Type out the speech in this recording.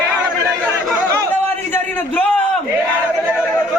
పిల్లవానికి జరిగిన ద్రోహం.